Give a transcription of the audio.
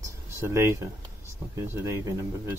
Ze leven, snap je? Ze leven in een bewust.